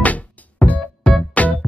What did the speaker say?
(no speech)